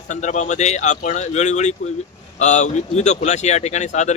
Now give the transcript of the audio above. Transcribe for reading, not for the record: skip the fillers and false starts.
संदर्भामध्ये आपण वेळोवेळी विविध खुलासे या ठिकाणी सादर.